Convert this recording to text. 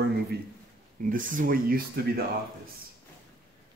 Movie. And this is what used to be the office.